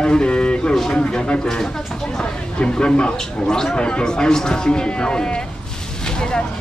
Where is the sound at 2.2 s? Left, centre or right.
Left.